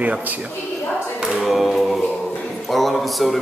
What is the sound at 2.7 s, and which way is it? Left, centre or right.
Speech, centre.